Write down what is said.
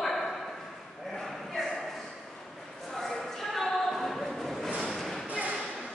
Here. Sorry. Tunnel. Here.